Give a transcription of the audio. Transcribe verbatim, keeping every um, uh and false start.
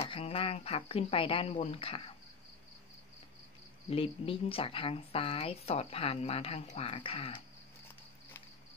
จากข้างล่างพับขึ้นไปด้านบนค่ะ ริบบิ้นจากทางซ้ายสอดผ่านมาทางขวาค่ะ